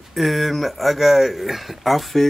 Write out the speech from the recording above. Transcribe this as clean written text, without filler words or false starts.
And I got outfit.